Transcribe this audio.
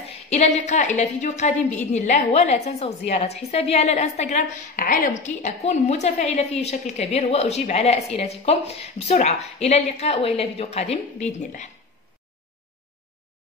إلى اللقاء، إلى فيديو قادم بإذن الله، ولا تنسوا زيارة حسابي على الانستغرام عالمك، أكون متفاعله فيه بشكل كبير وأجيب على أسئلتكم بسرعة. إلى اللقاء وإلى فيديو قادم بإذن الله.